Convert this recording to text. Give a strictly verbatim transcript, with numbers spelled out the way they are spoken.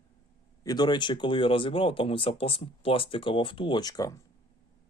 І, до речі, коли я розібрав, там оця плас- пластикова втулочка.